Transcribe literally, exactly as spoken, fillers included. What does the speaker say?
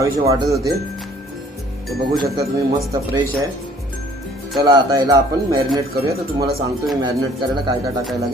खावीसे वाटत होते. ते बघू शकता तुम्ही, मस्त फ्रेश आहे. चला, आता याला आपण मॅरिनेट करूया. तर तुम्हाला सांगतो मी मॅरिनेट करायला काय काय टाकायला लागेल.